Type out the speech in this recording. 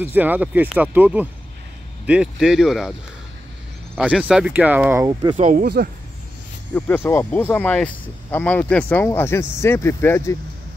Dizer nada porque está todo deteriorado. A gente sabe que o pessoal usa e o pessoal abusa, mas a manutenção a gente sempre pede.